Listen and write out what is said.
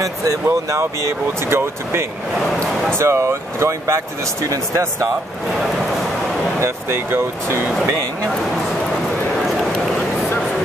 It will now be able to go to Bing. So going back to the student's desktop, if they go to Bing,